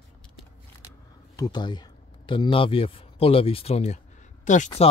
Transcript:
Tutaj ten nawiew po lewej stronie też cały.